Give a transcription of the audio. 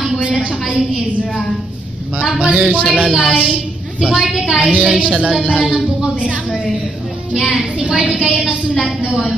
Samuel at saka yung Ezra. Tapos si Mordecai, siya yung nagsulat pala ng Book of Esther. Yan, si Mordecai yung nagsulat doon.